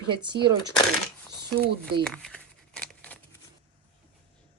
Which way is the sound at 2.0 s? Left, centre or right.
Centre.